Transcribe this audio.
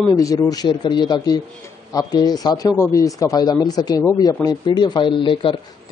में भी ज़रूर शेयर करिए ताकि आपके साथियों को भी इसका फ़ायदा मिल सके, वो भी अपनी PDF file लेकर।